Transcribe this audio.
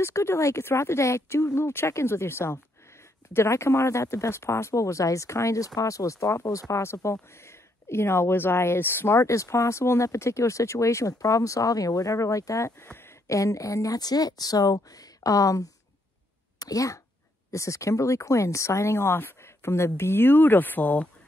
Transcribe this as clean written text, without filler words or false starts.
It's good to, like, throughout the day, do little check-ins with yourself. Did I come out of that the best possible? Was I as kind as possible, as thoughtful as possible? You know, was I as smart as possible in that particular situation with problem solving or whatever like that? And that's it. So, yeah, this is Kimberly Quinn signing off from the beautiful